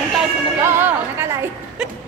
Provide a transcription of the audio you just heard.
Oo, nakalay.